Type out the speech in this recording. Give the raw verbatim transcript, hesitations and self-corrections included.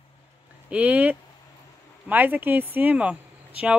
E mais aqui em cima, ó, tinha